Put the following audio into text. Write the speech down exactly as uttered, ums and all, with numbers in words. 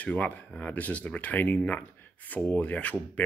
Two up. Uh, this is the retaining nut for the actual bearing.